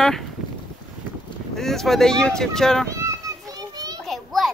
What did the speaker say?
This is for the YouTube channel. Okay, one.